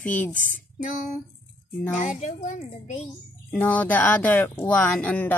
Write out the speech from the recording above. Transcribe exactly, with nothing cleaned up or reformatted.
Feeds. No. No. The other one, the big. No, the other one on the